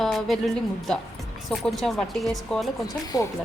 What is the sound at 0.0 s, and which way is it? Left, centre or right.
Speech, centre.